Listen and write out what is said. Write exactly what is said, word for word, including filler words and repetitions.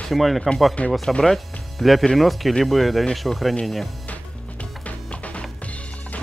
Максимально компактно его собрать для переноски либо дальнейшего хранения.